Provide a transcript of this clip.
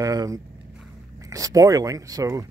spoiling. So